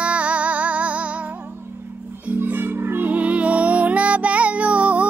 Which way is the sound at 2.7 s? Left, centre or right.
Right.